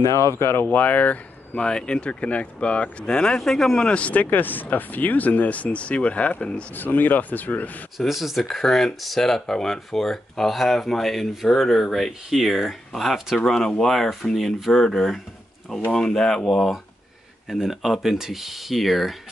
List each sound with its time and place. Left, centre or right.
0.0 s speech: left
0.6 s speech: left
1.6 s speech: centre
3.8 s speech: left
6.7 s speech: left
8.0 s speech: centre
17.5 s speech: centre